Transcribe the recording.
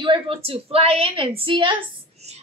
You were able to fly in and see us.